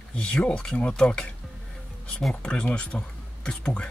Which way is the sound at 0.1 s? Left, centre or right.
Centre.